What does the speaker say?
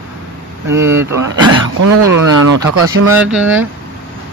この頃ね、高島屋でね、